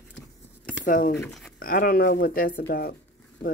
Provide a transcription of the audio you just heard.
So I don't know what that's about.